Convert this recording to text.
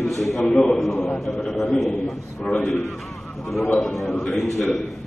శంఖంలో అతను టకటకాని కొనడం జరిగింది. అతను కూడా అతను గ్రహించలేదు.